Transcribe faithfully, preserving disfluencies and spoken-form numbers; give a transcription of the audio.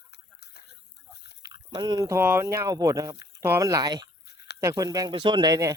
มันทอมันยาวโพดนะครับ ทอมันหลาย แต่คนแบ่งไปโซนใดเนี่ย